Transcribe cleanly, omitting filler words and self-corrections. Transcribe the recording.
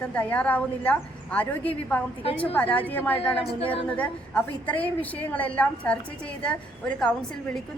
തയ്യാറാവുന്നില്ല. ആരോഗ്യ വിഭാഗം തികച്ചും പരാജയമായിട്ടാണ് മുന്നേറുന്നത്. അപ്പോൾ ഇത്രയും വിഷയങ്ങളെല്ലാം ചർച്ച ചെയ്ത് ഒരു കൗൺസിൽ വിളിക്കുന്നു.